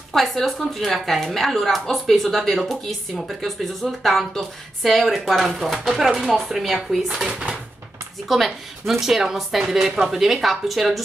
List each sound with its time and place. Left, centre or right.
0.1 s a woman's voice: centre
7.2 s speech: centre
8.3 s a woman's voice: centre